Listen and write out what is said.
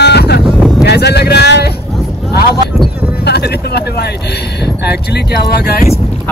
कैसा लग रहा है आप? अरे भाई भाई, एक्चुअली क्या हुआ गाइस,